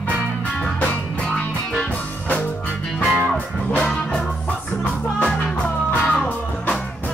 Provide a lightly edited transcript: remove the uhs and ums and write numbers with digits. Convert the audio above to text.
When they were fussing and fighting, Lord.